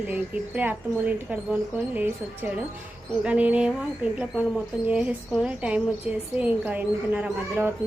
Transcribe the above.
ఇంక ఇప్పుడే అత్తమ్మల ఇంటికాడ పనుకొని లేచి వచ్చాడు. ఇంకా నేనేమో ఇంక ఇంట్లో పని మొత్తం చేసేసుకొని టైం వచ్చేసి ఇంకా 8:30 మధ్యలో అవుతుంది.